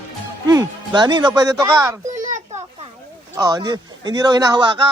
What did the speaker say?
Dani, no pwede tocar. Tú no tocas. Oh, hindi raw hinahawakan.